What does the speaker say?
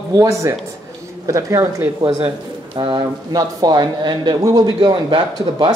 Was it? But apparently it was not fine, and we will be going back to the bus.